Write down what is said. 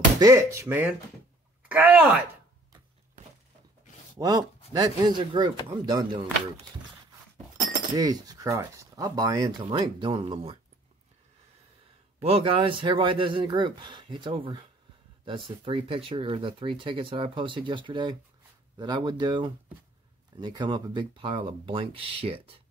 Bitch, man. God! Well, that ends a group. I'm done doing groups. Jesus Christ. I'll buy into them. I ain't doing them no more. Well, guys, everybody that's in the group, it's over. That's the three pictures or the three tickets that I posted yesterday that I would do. And they come up a big pile of blank shit.